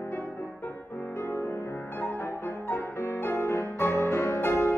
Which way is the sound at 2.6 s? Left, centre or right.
Left.